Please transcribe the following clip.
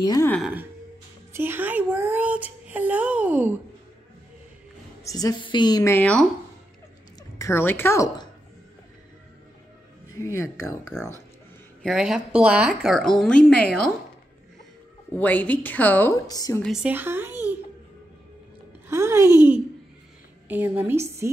Yeah. Say hi, world. Hello. This is a female curly coat. There you go, girl. Here I have Black, our only male. Wavy coat. So I'm going to say hi. Hi. And let me see.